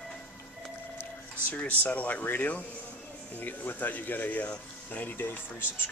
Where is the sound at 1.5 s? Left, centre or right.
Left.